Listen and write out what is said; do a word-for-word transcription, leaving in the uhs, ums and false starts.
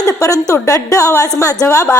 પરંતુ દૃઢ અવાજમાં જવાબ.